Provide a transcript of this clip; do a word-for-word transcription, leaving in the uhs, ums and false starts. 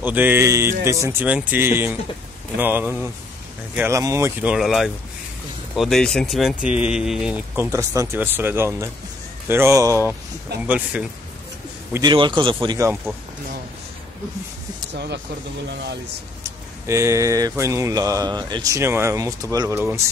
Ho dei, dei sentimenti. No, non... Perché alla mo chiudono la live. Ho dei sentimenti contrastanti verso le donne. Però è un bel film. Vuoi dire qualcosa fuori campo? No, sono d'accordo con l'analisi. E poi nulla, il cinema è molto bello, ve lo consiglio.